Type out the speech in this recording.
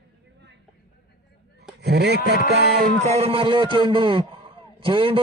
सुरेख फटका, उंचावर मारले चेंडू. चेंडू.